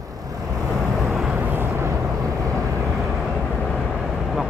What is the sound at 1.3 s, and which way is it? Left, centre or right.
Vehicle, right.